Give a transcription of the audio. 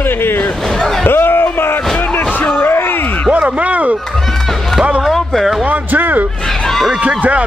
Here. Oh my goodness, Charade! What a move by the rope there. 1, 2. And he kicked out.